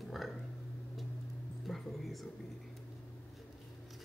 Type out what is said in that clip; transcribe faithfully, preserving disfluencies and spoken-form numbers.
Right. My forehead so big.